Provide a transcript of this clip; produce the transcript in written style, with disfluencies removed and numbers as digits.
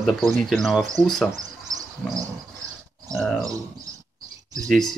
Дополнительного вкуса. Здесь.